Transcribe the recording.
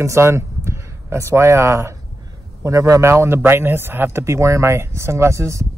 Sun. That's why whenever I'm out in the brightness, I have to be wearing my sunglasses.